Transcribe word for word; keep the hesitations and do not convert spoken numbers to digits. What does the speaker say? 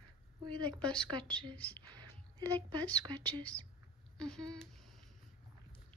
We like butt scratches. We like butt scratches. Mm-hmm.